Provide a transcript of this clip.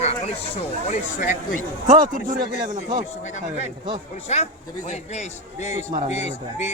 1900, 1900, 1 2। থো, তুই দূরে গেলে না, থো। থো। 1900, 20, 20, 20, 20।